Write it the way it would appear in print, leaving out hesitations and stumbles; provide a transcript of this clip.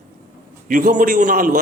யுகமுடிவு நாள்.